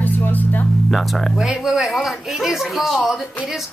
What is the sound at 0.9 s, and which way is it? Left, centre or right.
Speech, centre.